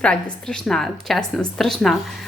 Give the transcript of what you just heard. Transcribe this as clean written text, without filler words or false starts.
Справді страшна, чесно, страшна.